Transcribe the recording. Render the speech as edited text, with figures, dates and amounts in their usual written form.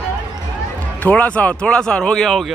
थोड़ा सा और, थोड़ा सा और, हो गया, हो गया।